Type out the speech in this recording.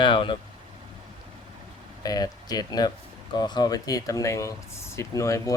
9 นะ8 7นะครับก็เข้าไปที่ตำแหน่ง 10 หน่วยบน